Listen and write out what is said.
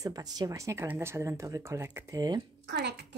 Zobaczcie, właśnie kalendarz adwentowy Kolekty. Kolekty.